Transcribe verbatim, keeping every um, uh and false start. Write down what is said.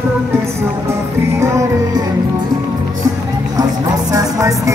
Proteção confiaremos as nossas mais.